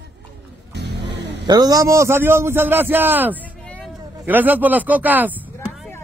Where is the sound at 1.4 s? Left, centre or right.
Centre.